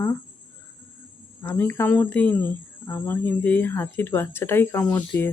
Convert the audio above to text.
আমি কামড় দিইনি, আমার কিন্তু এই হাতির বাচ্চাটাই কামড় দিয়ে।